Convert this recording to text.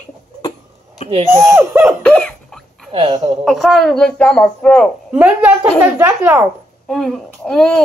Yeah. Oh. I can't even make down my throat. Maybe I take that jacket off.